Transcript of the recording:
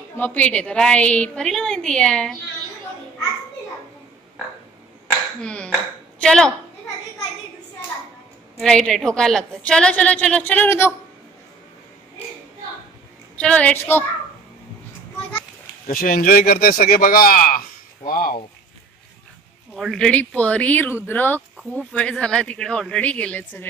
मग पीठ येतं, राईट. परीला माहिती आहे. चलो, राईट, ठोकायला लागतं. चलो चलो चलो चलो रुदो, चलो, let's go. कसे एन्जॉय करताय सगळे बघा. वाव. ऑलरेडी परी, रुद्र खूप वेळ झाला तिकडे ऑलरेडी गेलेत सगळे.